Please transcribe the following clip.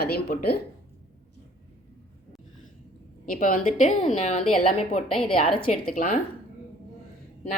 அதையும் போட்டு இப்போ வந்துட்டு நான் வந்து எல்லாமே போட்டேன். இதை அரைச்சி எடுத்துக்கலாம். நான்.